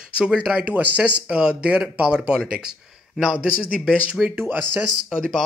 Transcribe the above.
So we'll try to assess their power politics. Now, this is the best way to assess the power.